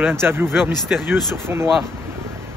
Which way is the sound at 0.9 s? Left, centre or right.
Centre.